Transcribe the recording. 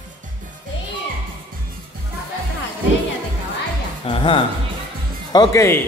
Sí. Ajá. Ok.